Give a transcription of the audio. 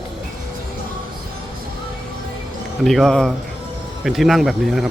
อันนี้ก็ เป็นที่นั่งแบบนี้นะครับ